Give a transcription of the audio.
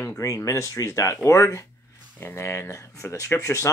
greenministries.org. And then for the scripture